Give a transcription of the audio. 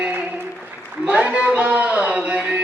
मन बावरे।